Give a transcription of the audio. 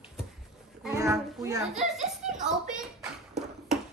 Kuya, kuya. Does this thing open?